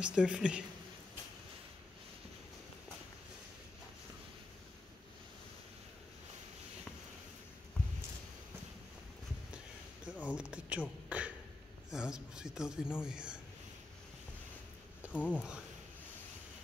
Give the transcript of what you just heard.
Das Töffli. Der alte Jog. Ja, es sieht aus wie neu. Toll.